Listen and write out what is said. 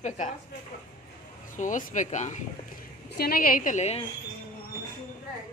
ಬೇಕಾ? ಸೋಸ್ಬೇಕಾ? ಚೆನ್ನಾಗಿ ಐತಲ್ಲೇ.